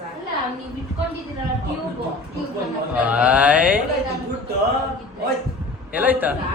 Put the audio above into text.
ಅಲ್ಲ, ನೀವು ಇಟ್ಕೊಂಡಿದ್ದೀರಲ್ಲ ಟ್ಯೂಬ್. ಆಯ್. ಎಲ್ಲೋಯ್ತಾ?